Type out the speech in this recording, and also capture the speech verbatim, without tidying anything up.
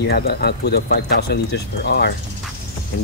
You have an output of five thousand liters per hour. And